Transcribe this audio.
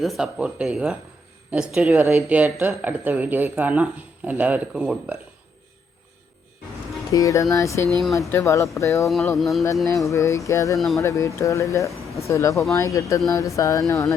Support ചെയ്യുക. Next ഒരു variety ആയിട്ട് അടുത്ത വീഡിയോയിൽ കാണാം. എല്ലാവർക്കും ഗുഡ് ബൈ. കീടനാശിനിയും മറ്റ് വളപ്രയോഗങ്ങളൊന്നും തന്നെ ഉപയോഗിക്കാതെ നമ്മുടെ വീട്ടുകളിൽ സുലഭമായി കിട്ടുന്ന ഒരു സാധനമാണ്.